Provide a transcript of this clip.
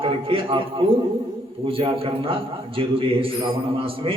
करके आपको पूजा करना जरूरी है श्रावण मास में।